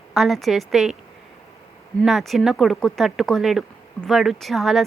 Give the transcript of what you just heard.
అలా చేస్తే నా చిన్న కొడుకు తట్టుకోలేడు. వాడు చాలా.